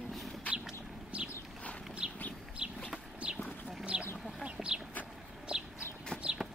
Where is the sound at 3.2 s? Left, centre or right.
Centre.